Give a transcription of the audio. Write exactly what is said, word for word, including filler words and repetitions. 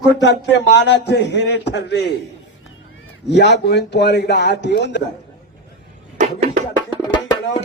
मुकुटातले मानाचे हिरे ठरले. या गोविंद पवार एकदा आत येऊन जा. भविष्यातली पिढी घडवणार.